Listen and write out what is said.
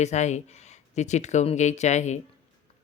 आहे ती चिटकवून घ्यायची आहे.